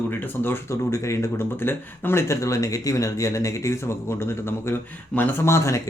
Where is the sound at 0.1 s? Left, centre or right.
Left.